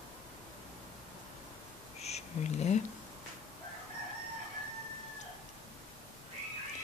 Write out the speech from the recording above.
Şöyle.